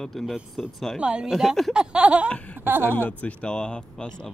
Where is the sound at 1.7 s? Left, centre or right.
Centre.